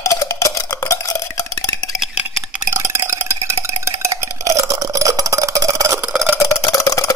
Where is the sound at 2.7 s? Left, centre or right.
Right.